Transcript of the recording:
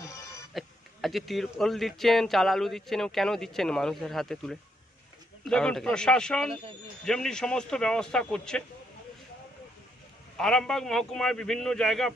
আজকে তিরপল দিচ্ছেন, চাল আলু দিচ্ছেন, এবং কেন দিচ্ছেন মানুষের হাতে তুলে? দেখুন, প্রশাসন যেমনি সমস্ত ব্যবস্থা করছে, আরামবাগ মহকুমায় বিভিন্ন জায়গা।